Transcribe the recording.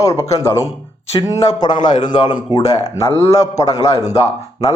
ஒரு பக்கம் இருந்தாலும் சின்ன படங்களாக இருந்தாலும் கூட நல்ல படங்களாக இருந்தால், நல்ல